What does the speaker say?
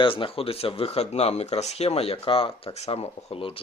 Знаходиться виходна мікросхема, яка так само охолоджує.